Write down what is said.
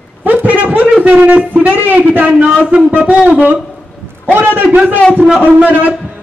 Bu telefon üzerine Siverek'e giden Nazım Babaoğlu orada gözaltına alınarak